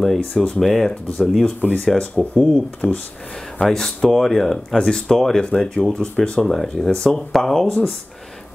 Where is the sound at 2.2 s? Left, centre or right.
Centre.